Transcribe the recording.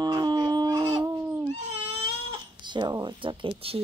Sợ cho cái chi.